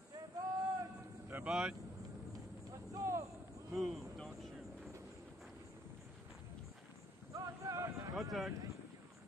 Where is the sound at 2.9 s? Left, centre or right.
Right.